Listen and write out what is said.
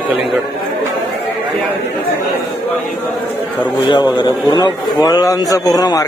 कलिंगड, खरबुजा वगैरे, पूर्ण फळांचं पूर्ण मार्केट.